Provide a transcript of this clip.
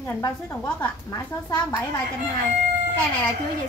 Nghìn bao ship toàn quốc ạ. Mã số 67 320. Cây này là chưa gì.